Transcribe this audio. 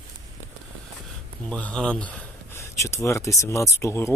Меган 4 17-го.